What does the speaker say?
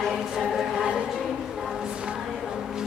Ever had a dream that was my own.